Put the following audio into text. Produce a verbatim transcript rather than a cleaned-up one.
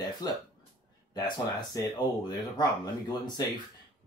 That flip. That's when I said, oh, there's a problem. Let me go ahead and safe.